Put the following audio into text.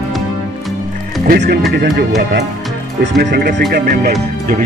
Quiz competition जो हुआ था उसमें संग्रह सिंह का मेंबर्स जो भी।